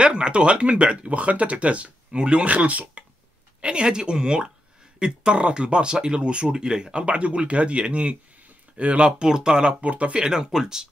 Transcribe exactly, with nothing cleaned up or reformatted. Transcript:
نعطوها لك من بعد، واخا انت تعتزل نوليو نخلصوك. يعني هذه أمور اضطرت البارسا إلى الوصول إليها. البعض يقول لك هذه يعني لابورتا لابورتا، فعلا قلت.